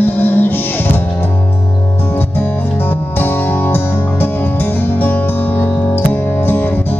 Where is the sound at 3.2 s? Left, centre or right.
Left.